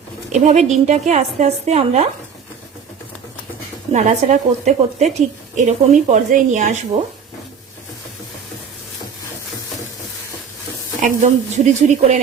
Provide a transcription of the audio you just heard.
এভাবে ডিমটাকে আস্তে আস্তে আমরা নাড়াচাড়া করতে করতে ঠিক এরকমই পর্যায়ে নিয়ে আসব, একদম ঝুরি ঝুরি করে।